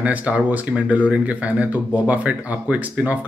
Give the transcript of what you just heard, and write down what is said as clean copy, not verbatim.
है, star Wars की Mandalorian के फैन है, तो बोबा फेट आपको एक स्पिन ऑफ।